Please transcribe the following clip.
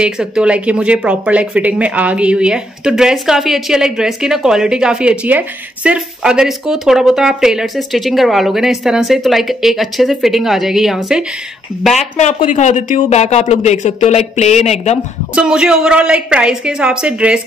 देख सकते हो लाइक ये मुझे proper like fitting में आ गई हुई है। तो ड्रेस काफी अच्छी है, लाइक ड्रेस की ना क्वालिटी काफी अच्छी है। सिर्फ अगर इसको थोड़ा बहुत आप टेलर से स्टिचिंग करवा लोगे ना इस तरह से, तो लाइक एक अच्छे से फिटिंग आ जाएगी यहाँ से। बैक मैं आपको दिखा देती हूँ, बैक आप लोग देख सकते हो लाइक प्लेन एकदम। सो मुझे overall like price के हिसाब से ड्रेस